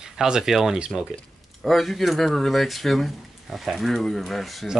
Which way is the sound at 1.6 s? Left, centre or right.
Centre.